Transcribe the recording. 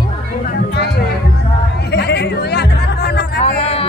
Doyak tekan kono.